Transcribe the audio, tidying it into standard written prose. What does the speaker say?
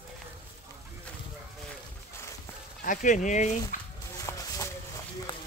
I couldn't hear you.